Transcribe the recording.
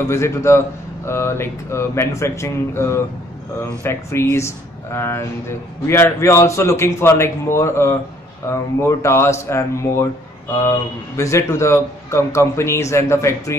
Visit to the manufacturing factories, and we are also looking for like more tasks and more visit to the companies and the factories.